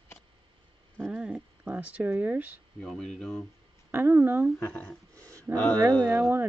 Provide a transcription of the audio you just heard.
All right. Last two are yours. You want me to do them? I don't know. Not really. I want to.